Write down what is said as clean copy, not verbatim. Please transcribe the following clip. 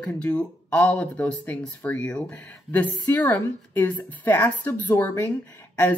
Can do all of those things for you. The serum is fast absorbing as